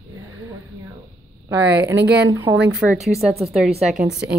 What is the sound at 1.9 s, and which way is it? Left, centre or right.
Speech, right.